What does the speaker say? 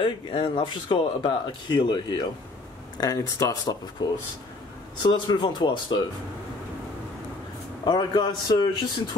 Egg, and I've just got about a kilo here, and it's diced up, of course. So let's move on to our stove. Alright guys, so just into